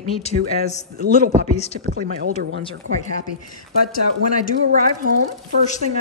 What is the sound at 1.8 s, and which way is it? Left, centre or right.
Speech, right.